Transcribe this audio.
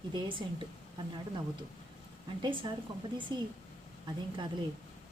ఇదే సెంటు అన్నాడు నవ్వుతూ. అంటే సార్ కొంపదీసి? అదేం కాదులే.